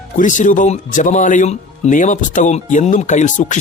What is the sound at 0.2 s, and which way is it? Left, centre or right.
Speech, left.